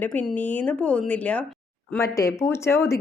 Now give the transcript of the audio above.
പിന്നീന്ന് പോകുന്നില്ല. മറ്റേ പൂച്ച ഒതുങ്ങി.